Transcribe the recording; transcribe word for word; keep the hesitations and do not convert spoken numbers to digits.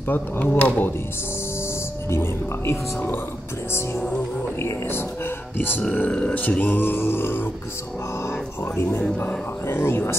But our bodies, remember, if someone press you, yes, this uh, shrink, so remember, and your.